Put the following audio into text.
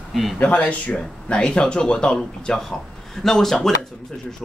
然后来选哪一条救国道路比较好。那我想问的层次是说。